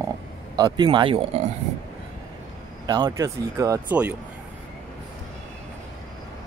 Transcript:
兵马俑，然后这是一个坐俑。